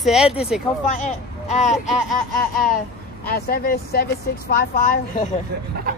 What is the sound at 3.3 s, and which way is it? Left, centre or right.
Speech, left.